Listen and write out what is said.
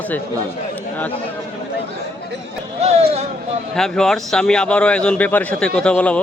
আছে। আচ্ছা। হ্যাঁ ভিউয়ার্স, আমি আবারও একজন ব্যাপারীর সাথে কথা বলাবো।